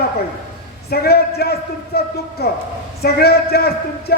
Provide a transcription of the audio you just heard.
पाहिजे. सगळ्यात जास्त तुमचं दुःख, सगळ्यात जास्त तुमच्या.